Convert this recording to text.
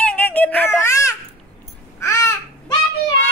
गिरना था।